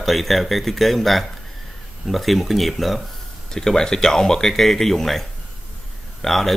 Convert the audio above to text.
Tùy theo cái thiết kế chúng ta thêm một cái nhịp nữa thì các bạn sẽ chọn vào cái vùng này đó để.